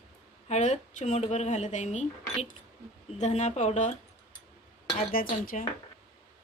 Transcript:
हळद चिमूटभर घालत आहे मी. मीठ, धना पावडर अर्धा चमचा.